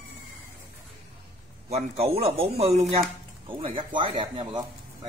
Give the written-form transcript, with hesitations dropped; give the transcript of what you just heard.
Hoành cũ là 40 luôn nha. Cũ này rất quái đẹp nha bà con.